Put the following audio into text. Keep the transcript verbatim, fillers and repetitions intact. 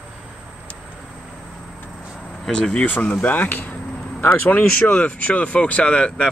Here's a view from the back. Alex, why don't you show the show the folks how that, that